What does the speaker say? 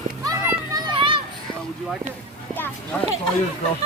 Would you like it? Yeah. All right, it's all yours, girl.